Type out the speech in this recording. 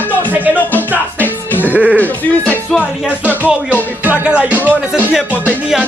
14 que no contaste. Yo soy bisexual y eso es obvio. Mi flaca la ayudó en ese tiempo, tenía.